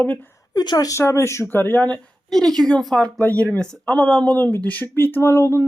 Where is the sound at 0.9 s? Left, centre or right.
Left.